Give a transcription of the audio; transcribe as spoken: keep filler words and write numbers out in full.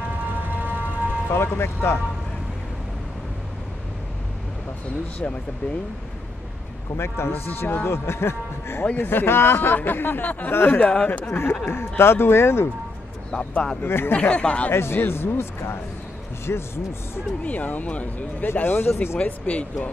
Fala como é que tá. Eu tô passando gel, mas tá bem. Como é que tá? Tá sentindo dor? Olha, gente. Olha. Tá doendo? Babado, viu? Babado. É Jesus, cara. Jesus. Ele me ama, anjo. De verdade, anjo assim, com respeito, ó.